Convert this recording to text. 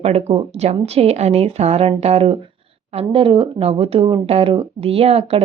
పడకు, జంప్ చేయి అని సార్ అంటారు. అందరూ నవ్వుతూ ఉంటారు. దియా అక్కడ.